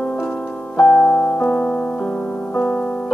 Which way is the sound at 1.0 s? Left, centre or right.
Centre.